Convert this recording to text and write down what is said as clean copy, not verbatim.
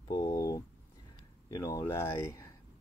You know, like.